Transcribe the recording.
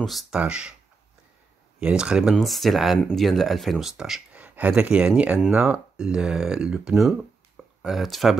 2016، يعني تقريبا نص ديال العام ديال 2016. هذا كيعني ان le pneu.